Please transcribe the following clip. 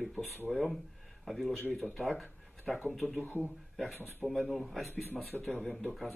Po svojom a vyložili to tak, v takomto duchu, jak som spomenul, aj z písma svätého viem dokázať.